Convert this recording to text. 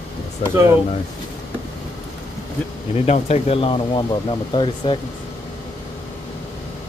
So nice. And it don't take that long to warm up. Number 30 seconds.